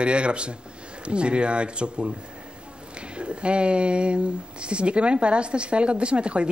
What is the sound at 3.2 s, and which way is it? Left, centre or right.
Speech, right.